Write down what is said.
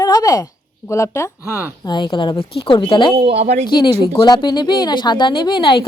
হবে গোলাপটা? হ্যাঁ। হ্যাঁ, এই কালার হবে। কি করবি তাহলে? কি নিবি? গোলাপি নিবি না সাদা নিবি না এই?